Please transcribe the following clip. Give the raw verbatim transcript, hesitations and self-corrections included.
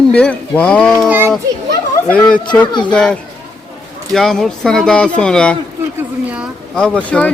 Bir. Vay. Evet, çok güzel. Yağmur, sana daha sonra. Dur kızım ya. Al bakalım.